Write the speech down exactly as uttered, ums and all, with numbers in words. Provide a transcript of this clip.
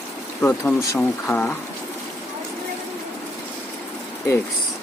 প্রথম সংখ্যা এক্স।